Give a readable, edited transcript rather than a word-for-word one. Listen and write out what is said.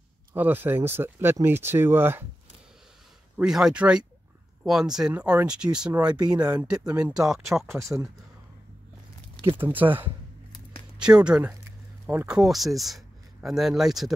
Other things that led me to rehydrate ones in orange juice and Ribena and dip them in dark chocolate and give them to children on courses, and then later